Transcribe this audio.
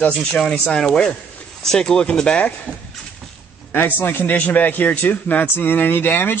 Doesn't show any sign of wear. Let's take a look in the back. Excellent condition back here too. Not seeing any damage.